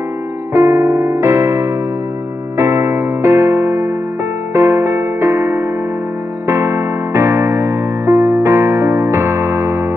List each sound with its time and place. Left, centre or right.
0.6 s electric piano: right
2.5 s music: right